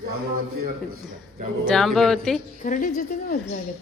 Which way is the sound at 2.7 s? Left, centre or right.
Left.